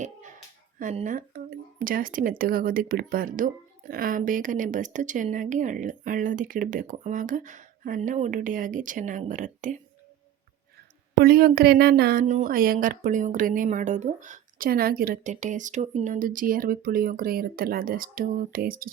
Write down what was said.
ಅನ್ನ ಜಾಸ್ತಿ ಮೆತ್ತಗಾಗೋದಕ್ಕೆ ಬಿಡಬಾರ್ದು, ಬೇಗನೆ ಬಸಿದು ಚೆನ್ನಾಗಿ ಅಳ್ಳೋದಕ್ಕೆ ಇಡಬೇಕು. ಆವಾಗ ಅನ್ನ ಉಡುಡಿಯಾಗಿ ಚೆನ್ನಾಗಿ ಬರುತ್ತೆ. ಪುಳಿಯೋಗರೆನ ನಾನು ಅಯ್ಯಂಗಾರ್ ಪುಳಿಯೋಗರೆನೇ ಮಾಡೋದು, ಚೆನ್ನಾಗಿರುತ್ತೆ ಟೇಸ್ಟು. ಇನ್ನೊಂದು GRB puliyogare ಇರುತ್ತಲ್ಲ, ಅದಷ್ಟು ಟೇಸ್ಟು.